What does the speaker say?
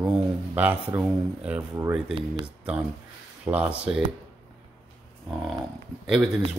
Room, bathroom, everything is done. Closet, everything is